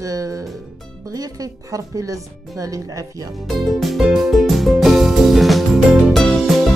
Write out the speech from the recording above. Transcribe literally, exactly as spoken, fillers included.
دغيا كيتحرق الا زدنا ليه العافية.